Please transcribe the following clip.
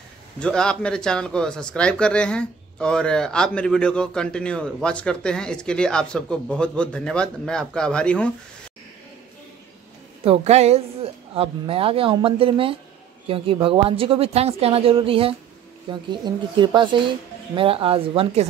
जो आप मेरे चैनल को सब्सक्राइब कर रहे हैं और आप मेरे वीडियो को कंटिन्यू वॉच करते हैं, इसके लिए आप सबको बहुत बहुत धन्यवाद। मैं आपका आभारी हूँ। तो गाइज़ अब मैं आ गया हूँ मंदिर में, क्योंकि भगवान जी को भी thanks कहना ज़रूरी है, क्योंकि इनकी कृपा से ही मेरा आज 1K।